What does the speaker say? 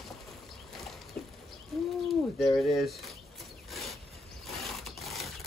Ooh, there it is.